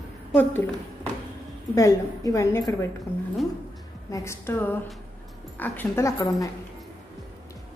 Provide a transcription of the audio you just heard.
ఒత్తులు, బెల్లం ఇవన్నీ ఇక్కడ పెట్టుకున్నాను. నెక్స్ట్ అక్షంతలు అక్కడ ఉన్నాయి.